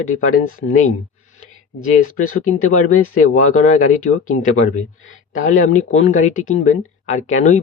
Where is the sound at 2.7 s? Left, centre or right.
Left.